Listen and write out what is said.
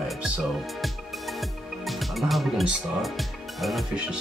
So I don't know how we're gonna start. I don't know if we should